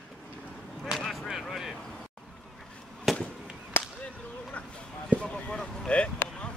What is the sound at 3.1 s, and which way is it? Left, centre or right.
Fireworks, centre.